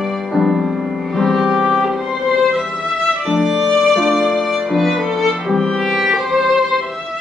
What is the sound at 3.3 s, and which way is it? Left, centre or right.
Music, centre.